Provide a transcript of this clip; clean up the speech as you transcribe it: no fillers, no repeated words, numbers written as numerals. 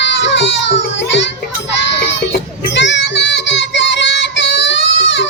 होऊ दंग. नामा गजरात.